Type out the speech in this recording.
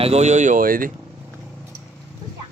来个悠悠的。